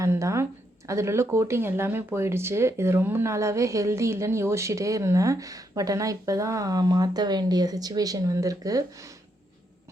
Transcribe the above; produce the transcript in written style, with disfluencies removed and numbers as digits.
தான். அதில் உள்ள கோட்டிங் எல்லாமே போயிடுச்சு. இது ரொம்ப நாளாகவே ஹெல்தி இல்லைன்னு யோசிச்சுட்டே இருந்தேன். பட் ஆனால் இப்போ தான் மாற்ற வேண்டிய சுச்சுவேஷன் வந்திருக்கு.